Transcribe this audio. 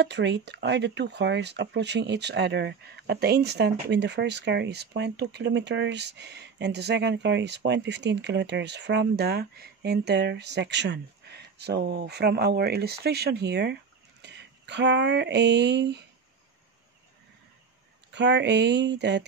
What rate are the two cars approaching each other at the instant when the first car is 0.2 kilometers and the second car is 0.15 kilometers from the intersection? So from our illustration here, car A that